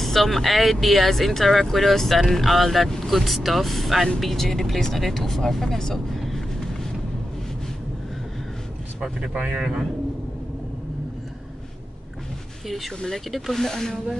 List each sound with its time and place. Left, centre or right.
0.0 s speech: centre
6.2 s a sound: centre
9.0 s speech: right
9.6 s speech: centre
12.6 s speech: centre